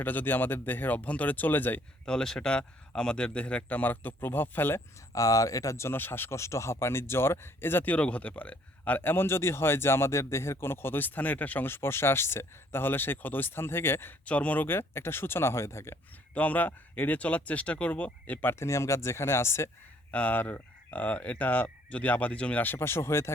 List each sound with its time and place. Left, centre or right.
0.0 s speech: left
2.0 s speech: centre; by 4.8 s left
5.1 s speech: left
14.3 s speech: centre; by 16.0 s left
16.3 s speech: centre
18.6 s speech: left
20.1 s speech: centre